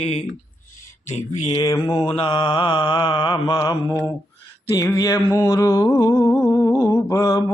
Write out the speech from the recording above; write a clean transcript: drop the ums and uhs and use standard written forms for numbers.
దివ్యము నామము దివ్యము రూపము.